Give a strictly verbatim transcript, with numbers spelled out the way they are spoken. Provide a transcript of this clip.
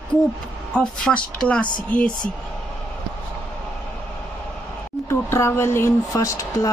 Coupe of first class A C. To travel in first class.